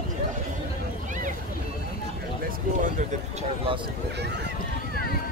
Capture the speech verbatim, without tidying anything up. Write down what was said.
Let's go under the cherry blossom.